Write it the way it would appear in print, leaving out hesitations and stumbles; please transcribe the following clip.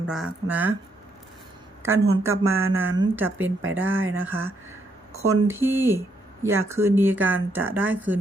รักนะ การหวนกลับมานั้นจะเป็นไปได้นะคะ คนที่อยากคืนดีกันจะได้คืน